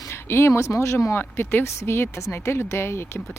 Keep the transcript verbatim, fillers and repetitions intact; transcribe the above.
І ми зможемо піти в світ, знайти людей, яким потрібно.